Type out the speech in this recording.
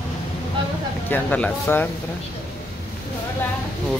Aquí anda la Sandra. Hola.